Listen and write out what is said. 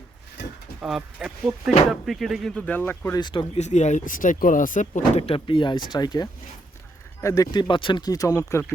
প্রত্যেকটা প্রিকেটে কিন্তু 1.5 লাখ করে স্ট্রাইক করা আছে প্রত্যেকটা স্ট্রাইকে। দেখতেই পাচ্ছেন কি চমৎকার।